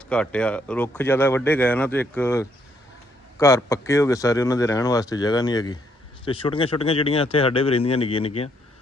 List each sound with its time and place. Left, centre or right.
0.1 s speech: centre